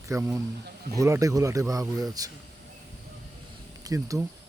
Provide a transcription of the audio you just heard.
কেমন ঘোলাটে ঘোলাটে ভাব হয়ে আছে, কিন্তু।